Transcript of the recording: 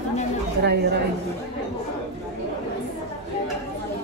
Dry rice.